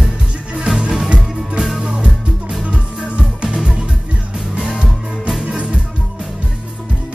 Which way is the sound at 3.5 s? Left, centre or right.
Centre.